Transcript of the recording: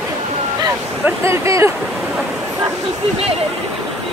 Porta il velo. Non si vede.